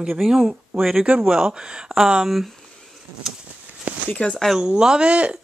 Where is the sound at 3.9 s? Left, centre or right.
Right.